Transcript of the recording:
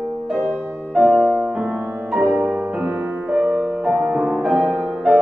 (no speech)